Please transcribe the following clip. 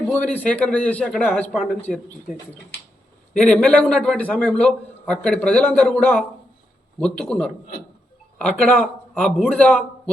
భూమిని సేకరణ చేసి అక్కడ యాష్ పాండ్ని చేశారు. నేను ఎమ్మెల్యే ఉన్నటువంటి సమయంలో అక్కడి ప్రజలందరూ కూడా మొత్తుకున్నారు. అక్కడ ఆ బూడిద.